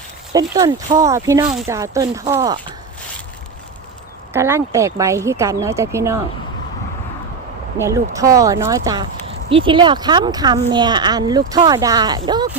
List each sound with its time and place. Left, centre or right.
0.3 s speech: centre
4.4 s speech: centre
7.9 s speech: centre